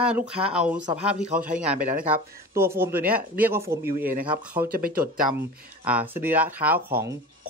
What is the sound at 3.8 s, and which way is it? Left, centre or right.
Speech, right.